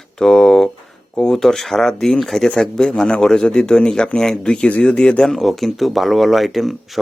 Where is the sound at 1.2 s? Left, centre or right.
Centre.